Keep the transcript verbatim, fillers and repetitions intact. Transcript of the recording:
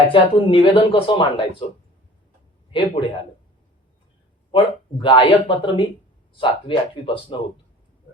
त्याच्यातून निवेदन कसं मांडायचं हे पुढे आलं. पण गायक मात्र मी सातवी आठवी पासून होतो.